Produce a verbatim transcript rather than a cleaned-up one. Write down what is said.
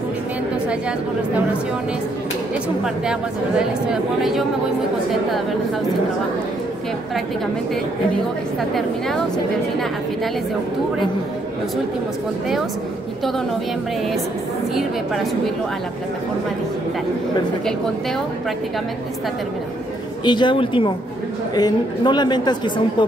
Descubrimientos, hallazgos, restauraciones. Es un parteaguas de verdad en la historia de Puebla y yo me voy muy contenta de haber dejado este trabajo que prácticamente, te digo, está terminado, se termina a finales de octubre, los últimos conteos, y todo noviembre es, sirve para subirlo a la plataforma digital. O sea que el conteo prácticamente está terminado. Y ya último, eh, ¿no lamentas quizá un poco?